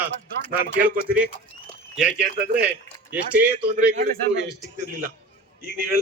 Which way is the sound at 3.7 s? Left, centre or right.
Right.